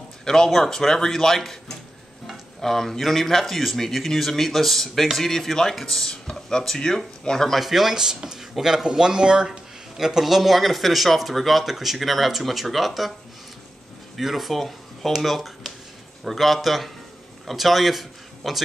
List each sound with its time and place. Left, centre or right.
0.2 s speech: centre
7.5 s speech: centre
7.9 s speech: centre
9.5 s a sound: centre
10.2 s speech: centre
14.1 s speech: centre